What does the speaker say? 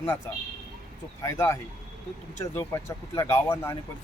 धरणाचा जो फायदा आहे तो तुमच्या जवळपासच्या कुठल्या गावांना आणि कोणत्या?